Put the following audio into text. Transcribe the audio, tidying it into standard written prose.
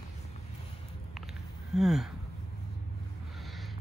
Huh.